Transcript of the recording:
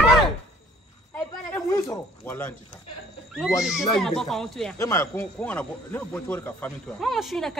Ayi baara. E mun y'i sɔrɔ? Walahi n tɛ taa. N ko Bébé tɛ sɔn ka bɔ k'anw to yan. E m'a ye ko n kana bɔ, ne bɛ bɔ cogo di ka famille to yan? N ko su in na.